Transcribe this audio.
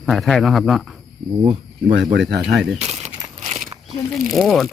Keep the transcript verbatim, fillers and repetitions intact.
หาไทยเนาะครับเนาะ โอ้บ่บ่ได้ท้าทายเด้ โอ้